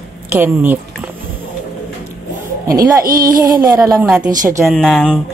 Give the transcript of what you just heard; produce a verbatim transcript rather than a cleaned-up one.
Kennip. Yan, ila, ihehilera lang natin siya dyan ng